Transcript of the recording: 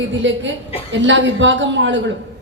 രീതിയിലേക്ക് എല്ലാ വിഭാഗം ആളുകളും.